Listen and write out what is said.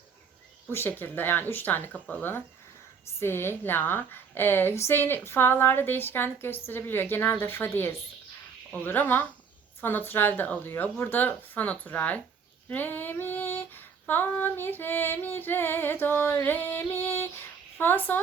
Bu şekilde yani 3 tane kapalı. Si, la. Hüseyin fa'larda değişkenlik gösterebiliyor. Genelde fa diyez olur ama fa natürel de alıyor. Burada fa natürel. Re, mi, fa, mi, re, mi, re, do, re, mi, fa, sol.